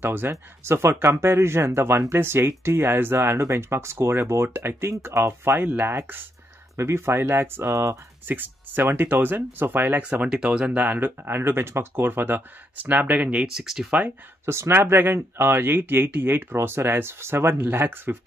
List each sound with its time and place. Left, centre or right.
0.0 s speech: right
8.3 s speech: right; by 10.8 s centre
10.8 s speech: right
13.5 s speech: centre
14.4 s speech: right